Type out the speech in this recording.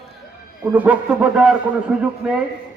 কোনো বক্তব্য দেওয়ার কোনো সুযোগ নেই।